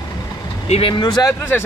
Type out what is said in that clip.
I vem nosaltres.